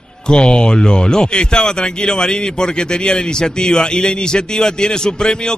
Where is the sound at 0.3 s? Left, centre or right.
Left.